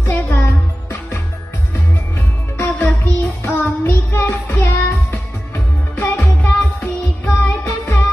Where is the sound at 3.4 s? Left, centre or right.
Left.